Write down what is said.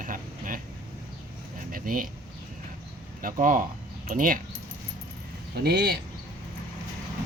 นะครับนะ แบบนี้ แล้วก็ตัวนี้